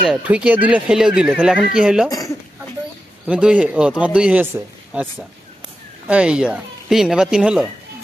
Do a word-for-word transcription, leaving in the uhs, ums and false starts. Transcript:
ঠুকিয়ে দিলে ফেলেও দিলে, তাহলে এখন কি হইলো? তুমি দুই, ও তোমার দুই হয়েছে। আচ্ছা, এই তিন, এবার তিন হলো।